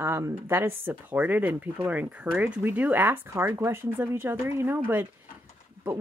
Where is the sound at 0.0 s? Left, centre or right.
Right.